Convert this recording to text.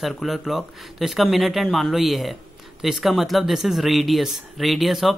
Circular clock, तो इसका minute hand मान लो ये है, तो इसका मतलब this is radius, radius of